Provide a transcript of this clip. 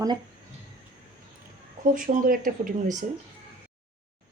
অনেক খুব সুন্দর একটা পুডিং হয়েছে।